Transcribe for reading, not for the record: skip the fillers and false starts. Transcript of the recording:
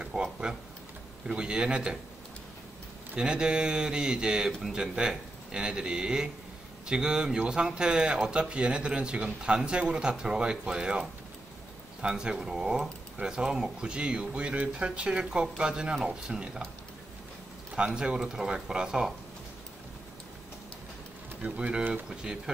것 같고요. 그리고 얘네들이 이제 문제인데, 얘네들이 지금 요 상태 어차피 얘네들은 지금 단색으로 다 들어갈 거예요. 단색으로. 그래서 뭐 굳이 UV를 펼칠 것까지는 없습니다. 단색으로 들어갈 거라서 UV를 굳이